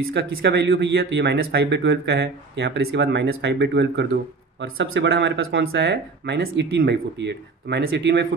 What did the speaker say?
इसका किसका वैल्यू भैया, तो ये -5/12 का है, तो यहाँ पर इसके बाद -5/12 कर दो। और सबसे बड़ा हमारे पास कौन सा है, -18/48, तो -18/48।